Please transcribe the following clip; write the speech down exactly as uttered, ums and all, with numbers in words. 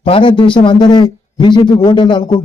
భారతదేశం అందరే బీజేపీ ఓటర్లు అనుకుంటున్నారు.